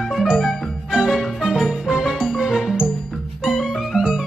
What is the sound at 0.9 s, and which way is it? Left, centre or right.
Music, centre.